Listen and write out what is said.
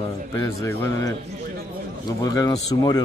52 godine. Gospod da se umorio.